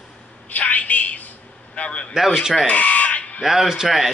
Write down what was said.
Chinese. Not really. That was trash. That was trash.